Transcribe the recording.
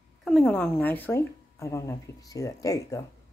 Coming along nicely. I don't know if you can see that. There you go.